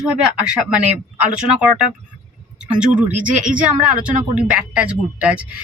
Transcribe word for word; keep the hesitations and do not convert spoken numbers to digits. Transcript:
ভাবে আসা মানে আলোচনা করাটা জরুরি যে এই যে আমরা আলোচনা করি bad touch, good touch.